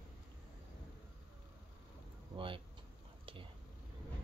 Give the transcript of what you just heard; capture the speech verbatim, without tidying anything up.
Wipe. Oke.